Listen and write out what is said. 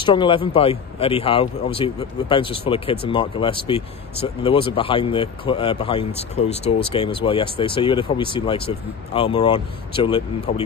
Strong 11 by Eddie Howe. Obviously, the bench was full of kids and Mark Gillespie. So there was a behind closed doors game as well yesterday. So you would have probably seen likes of Almiron, Joelinton probably.